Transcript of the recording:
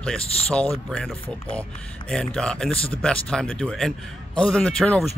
Play a solid brand of football, and this is the best time to do it. And other than the turnovers,